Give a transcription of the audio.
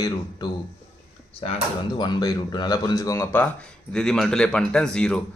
Root 2. So answer வந்து 1 by root 2. நல்லா புரிஞ்சுக்கோங்கப்பா. இது மல்டிப்ளை பண்ணிட்டேன், 0.